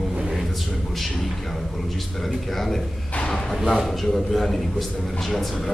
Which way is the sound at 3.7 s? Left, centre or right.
Centre.